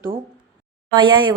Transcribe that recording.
तो. या.